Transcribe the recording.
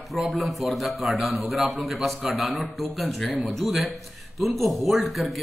Problem for the Cardano. अगर आप लोगों के पास कार्डानो टोकन जो है मौजूद है तो उनको होल्ड करके।